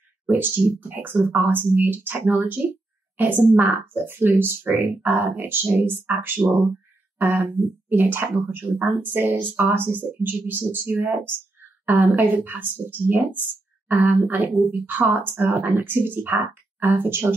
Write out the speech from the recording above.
which depicts sort of art in the age of technology. It's a map that flows through. It shows actual, technological advances, artists that contributed to it over the past 50 years. And it will be part of an activity pack for children.